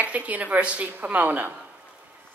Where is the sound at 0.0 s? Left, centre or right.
Centre.